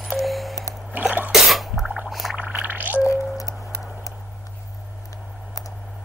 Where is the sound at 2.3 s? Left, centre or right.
Right.